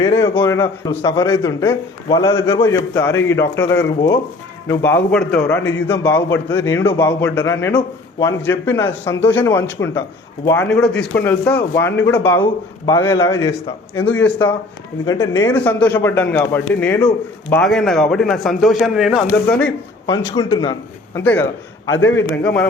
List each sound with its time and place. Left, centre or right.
0.0 s a man's voice: centre
20.1 s a man's voice: centre
21.2 s a man's voice: centre